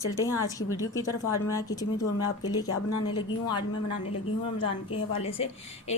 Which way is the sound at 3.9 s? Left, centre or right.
Left.